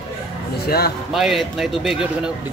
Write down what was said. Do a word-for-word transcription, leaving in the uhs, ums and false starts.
Ano siya? May na tubig yun.